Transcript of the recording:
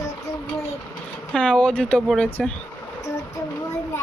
হ্যাঁ, ও জুতো পরেছে।